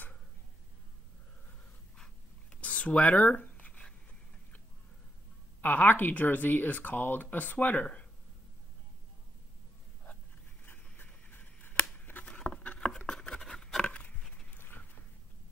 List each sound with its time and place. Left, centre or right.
2.5 s writing: left
5.6 s speech: left
10.6 s a sound: left
12.0 s scissors: left
12.3 s patter: centre
13.8 s a sound: left